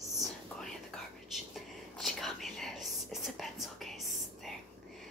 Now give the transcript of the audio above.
Going in the garbage. She got me this. It's a pencil case thing.